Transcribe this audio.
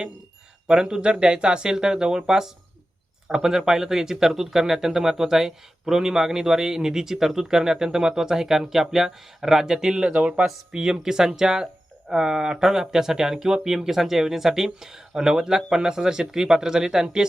परंतु जर द्यायचा असेल तर जवळपास आपण जर पाहिलं तर याची तरतूद करणे अत्यंत महत्त्वाचं आहे. पुरवणी मागणीद्वारे निधीची तरतूद करणे अत्यंत महत्त्वाचं आहे, कारण की आपल्या राज्यातील जवळपास PM किसानच्या 18व्या हप्त्यासाठी आणि किंवा PM किसानच्या योजनेसाठी 90,50,000 शेतकरी पात्र झालेत आणि ते.